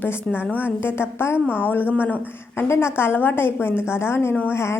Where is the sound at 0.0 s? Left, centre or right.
Left.